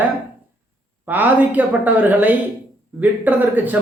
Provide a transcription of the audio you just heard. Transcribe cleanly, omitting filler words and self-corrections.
பாதிக்கப்பட்டவர்களை விற்றதற்கு.